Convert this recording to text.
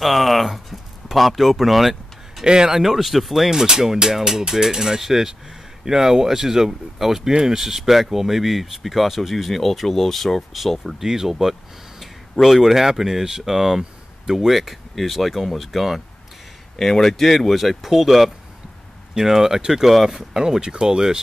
Popped open on it, and I noticed the flame was going down a little bit, and I says, you know, I was beginning to suspect, well, maybe it's because I was using ultra low sulfur diesel, but really what happened is the wick is like almost gone. And what I did was I pulled up, you know, I took off, I don't know what you call this.